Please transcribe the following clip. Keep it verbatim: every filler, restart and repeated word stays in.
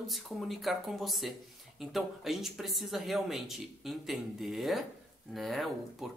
De se comunicar com você. Então, a gente precisa realmente entender, né, o porquê.